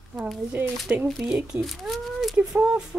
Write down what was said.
Ai, gente, tem um V aqui. Ai, que fofo.